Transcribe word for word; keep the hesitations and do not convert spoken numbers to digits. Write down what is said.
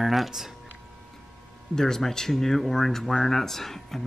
Nuts. There's my two new orange wire nuts, and